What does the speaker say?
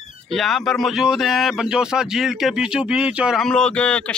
यहाँ पर मौजूद हैं बंजोसा झील के बीचों बीच और हम लोग।